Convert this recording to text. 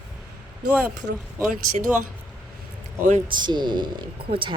누워 옆으로. 옳지, 누워. 옳지. 코 잘.